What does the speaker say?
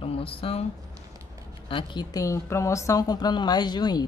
Promoção. Aqui tem promoção comprando mais de um item.